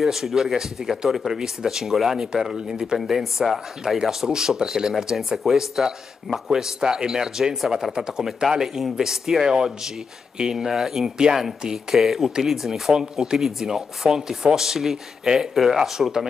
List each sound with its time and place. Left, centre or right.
0.0 s speech: centre
3.0 s speech: centre
5.4 s speech: centre
12.9 s speech: centre